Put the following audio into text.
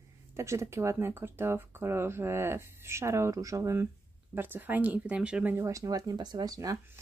Także takie ładne cordeau w kolorze szaro-różowym. Bardzo fajnie i wydaje mi się, że będzie właśnie ładnie pasować na